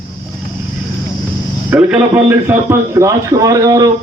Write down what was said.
ఎలకలపల్లి సర్పంచ్ రాజ్ కుమార్ గారు.